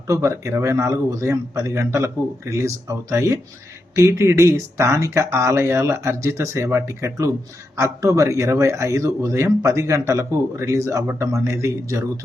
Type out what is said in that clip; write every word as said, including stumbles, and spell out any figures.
October ఇరవై నాలుగు ఉదయం పది గంటలకు రిలీజ్ అవుతాయి. టీటీడీ స్థానిక ఆలయాల అర్జిత సేవా టికెట్లు అక్టోబర్ ఇరవై ఐదు ఉదయం పది గంటలకు రిలీజ్ అవ్వటం అనేది జరుగుతుంది.